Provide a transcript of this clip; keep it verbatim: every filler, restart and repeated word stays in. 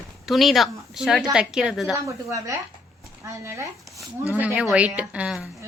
துணி தான், ஷர்ட் தைக்கிறது தான். தான் போட்டுக்குவாப்ல. அதனால மூணு மூணுமே ஒயிட். ஆ.